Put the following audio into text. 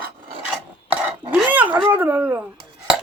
눈이야 가져가지 말라.